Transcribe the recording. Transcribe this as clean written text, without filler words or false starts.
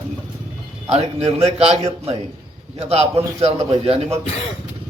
आणि निर्णय का घेत नाही हे आता आपण विचारलं पाहिजे. आणि मग.